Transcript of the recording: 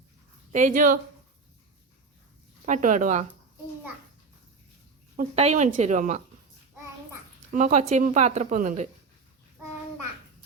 തേജു പാട്ട് പാടുവാ? മുട്ടായി മേടിച്ചു തരുമോ അമ്മ? അമ്മ കൊച്ചയുമ്പോ പാത്രം പോകുന്നുണ്ട്.